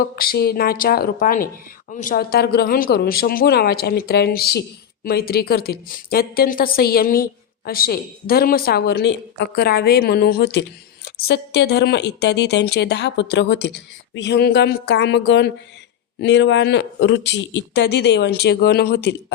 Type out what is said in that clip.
विष्वक्सेनाच्या रूपाने अंशावतार ग्रहण करून शंभू नावाच्या मित्राशी मैत्री करतील. अत्यंत संयमी असे धर्मसावर्णी 11वे मनु होतील. सत्य, धर्म इत्यादी त्यांचे 10 पुत्र होतील. विहंगम, कामगण, निर्वाणरुची इत्यादी देवांचे गण होतील.